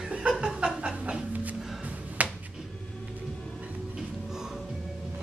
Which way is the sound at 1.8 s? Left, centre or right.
Right.